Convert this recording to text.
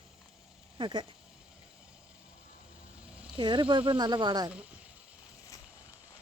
ഒക്കെ. കയറിപ്പോയപ്പോഴും നല്ല പാടായിരുന്നു.